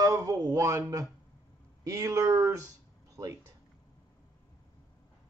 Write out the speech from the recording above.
Of 1 Ehlers plate.